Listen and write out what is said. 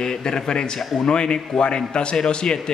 De referencia 1N4007.